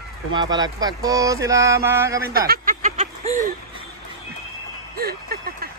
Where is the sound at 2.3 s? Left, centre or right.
Right.